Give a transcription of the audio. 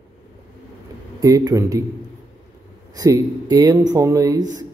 A20. See, AN formula is